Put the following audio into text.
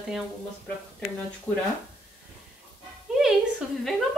Tem algumas pra terminar de curar. E é isso, vivendo a